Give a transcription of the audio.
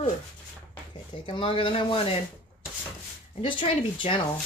Okay, taking longer than I wanted. I'm just trying to be gentle.